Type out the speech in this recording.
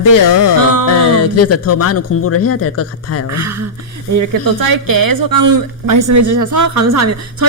돼요. 예, 그래서 더 많은 공부를 해야 될 것 같아요. 네, 이렇게 또 짧게 소감 말씀해 주셔서 감사합니다.